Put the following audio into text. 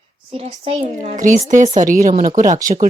శిరస్సై ఉన్నాడు. క్రీస్తే శరీరమునకు రక్షకుడు.